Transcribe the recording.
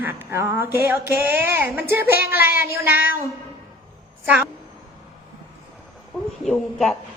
หักอ๋อโอเค โอเค มันชื่อเพลงอะไรอะนิวนาว สาว อุ๊ยยุงกัด